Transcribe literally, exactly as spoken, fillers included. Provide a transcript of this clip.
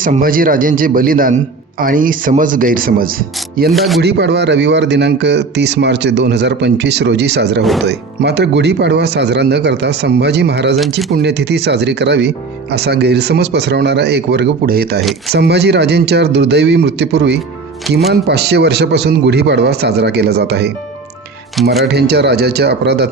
संभाजीराजेंचे बलिदान आणि समज गैरसमज. यंदा गुढीपाडवा रविवार दिनांक तीस मार्च दोन हजार पंचवीस रोजी साजरा होतोय. मात्र गुढीपाडवा साजरा न करता संभाजी महाराजांची पुण्यतिथी साजरी करावी असा गैरसमज पसरवणारा एक वर्ग पुढे येत आहे. संभाजी राजेंच्या दुर्दैवी मृत्यूपूर्वी किमान पाचशे वर्षापासून गुढीपाडवा साजरा केला जात आहे. मराठ्यांच्या राजाच्या अपराधात.